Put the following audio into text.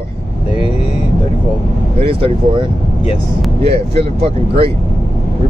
Day 34. It is 34, right? Yes. Yeah, feeling fucking great. We